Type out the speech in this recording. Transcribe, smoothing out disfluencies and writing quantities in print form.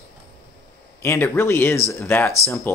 And it really is that simple.